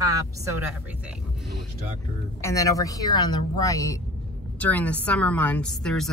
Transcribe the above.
Pop, soda, everything. Village doctor. And then over here on the right, during the summer months, there's